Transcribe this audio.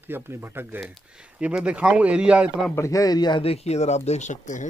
अपनी भटक गए हैं। ये मैं दिखाऊं एरिया, इतना बढ़िया एरिया है, देखिए इधर आप देख सकते हैं।